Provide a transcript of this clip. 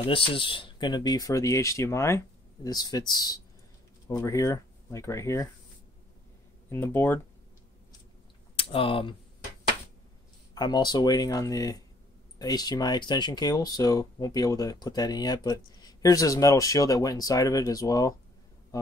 This is going to be for the HDMI. This fits over here, like right here in the board. I'm also waiting on the HDMI extension cable, so won't be able to put that in yet, but here's this metal shield that went inside of it as well.